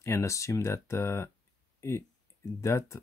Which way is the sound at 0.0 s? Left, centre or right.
Left.